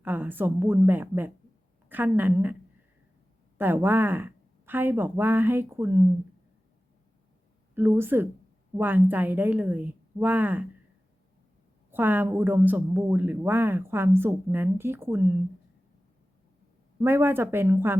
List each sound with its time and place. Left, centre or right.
0.0 s speech: centre
3.6 s speech: centre
7.8 s speech: centre
11.9 s speech: centre
17.0 s speech: centre